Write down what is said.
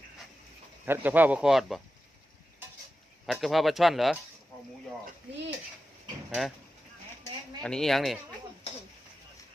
ผัดกะเพราปลาคอดบ่ ผัดกะเพราปลาช่อนเหรอ กะเพราหมูยอ นี่ ฮะ อันนี้อีหยังนี่